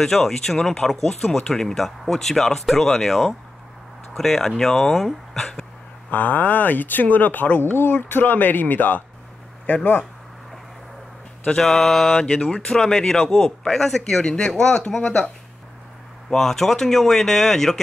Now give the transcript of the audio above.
그죠? 이 친구는 바로 고스트 모틀리입니다. 오, 집에 알아서 들어가네요. 그래, 안녕. 아, 이 친구는 바로 울트라메리입니다. 야, 일로와. 짜잔, 얘는 울트라메리라고 빨간색 계열인데, 와, 도망간다. 와, 저 같은 경우에는 이렇게